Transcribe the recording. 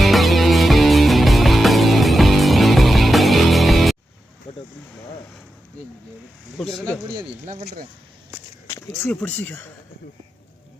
பிடிக்கிறதெல்லாம் முடியாது, என்ன பண்றேன்? பிடிச்சிக்க பிடிச்சிக்க.